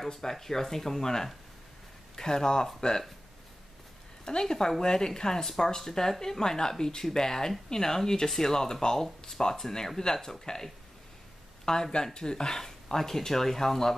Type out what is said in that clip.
Back here, I think I'm gonna cut off, but I think if I wet it and kind of sparsed it up, it might not be too bad. You know, you just see a lot of the bald spots in there, but that's okay. I've gotten to, I can't tell you how in love